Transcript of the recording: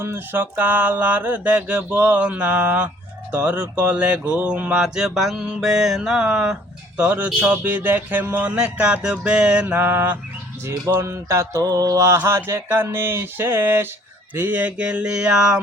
সকাল আর দেখব না, তোর কলে ঘুম আজ ভাঙবে না, তোর ছবি দেখে মনে কাঁদবে না। জীবনটা তো আজ এখানে শেষ, দিয়ে গেলি।